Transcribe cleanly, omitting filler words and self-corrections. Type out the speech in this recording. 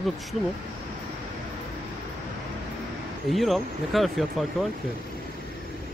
Da tuşlu mu? Air al. Ne kadar fiyat farkı var ki?